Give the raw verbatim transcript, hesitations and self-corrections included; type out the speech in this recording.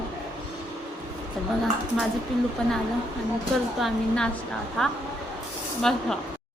तर बघा, माझं पिल्लू पण आलं आणि करतो आम्ही नाश्ता आता. बसा.